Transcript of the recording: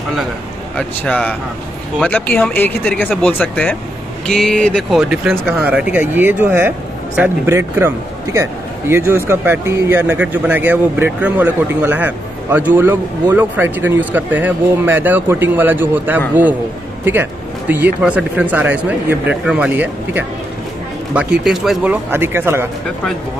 अलग है। अच्छा, हाँ, मतलब कि हम एक ही तरीके से बोल सकते हैं कि देखो डिफरेंस कहाँ आ रहा है, ठीक है। ये जो है शायद ब्रेड क्रम, ठीक है, ये जो इसका पैटी या नगेट जो बनाया गया है वो ब्रेड क्रम वाला कोटिंग वाला है, और जो वो लोग fried chicken use करते हैं वो मैदा का कोटिंग वाला जो होता है वो हो, ठीक है। तो ये थोड़ा सा डिफरेंस आ रहा है इसमें, ये ब्रेड क्रम वाली है, ठीक है। बाकी टेस्ट वाइज बोलो आदि कैसा लगा? टेस्ट वाइज बहुत।